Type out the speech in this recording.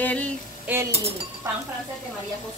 El pan francés de María José.